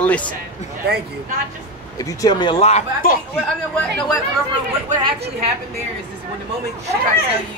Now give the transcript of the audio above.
Listen. Thank you. If you tell me a lie, fuck you. What actually happened there is this: when the moment she tried to tell you.